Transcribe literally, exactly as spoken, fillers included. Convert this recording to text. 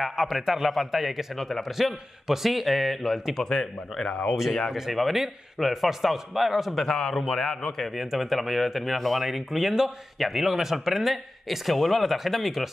Apretar la pantalla y que se note la presión. Pues sí, eh, lo del tipo C, bueno, era obvio ya que se iba a venir. Lo del Force Touch, bueno, se empezaba a rumorear, ¿no? Que evidentemente la mayoría de terminales lo van a ir incluyendo. Y a mí lo que me sorprende es que vuelva la tarjeta micro.